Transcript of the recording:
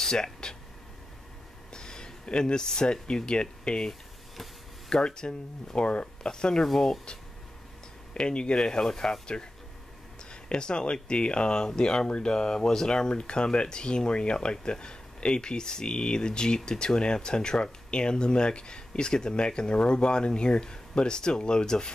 Set. In this set, you get a Garton or a Thunderbolt, and you get a helicopter. It's not like the armored was it armored combat team where you got like the APC, the Jeep, the 2.5-ton truck, and the mech. You just get the mech and the robot in here, but it's still loads of